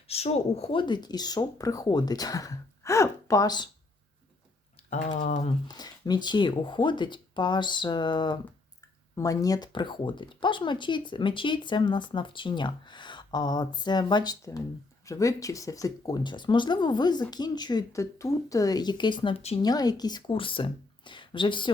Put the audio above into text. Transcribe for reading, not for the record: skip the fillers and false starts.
Що уходить і що приходить? Паж мечей уходить, паж монет приходить. Паж мечей — це в нас навчання. Це, бачите, він вже вивчився, все кончилось. Можливо, ви закінчуєте тут якесь навчання, якісь курси. Вже все.